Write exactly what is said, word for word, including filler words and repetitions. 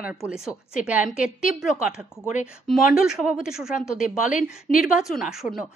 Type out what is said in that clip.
থানার পুলিশও। সিপিআইএমকে তীব্র কটাক্ষ করে মণ্ডল সভাপতি সুশান্ত দেব বলেন, নির্বাচন আসন্ন।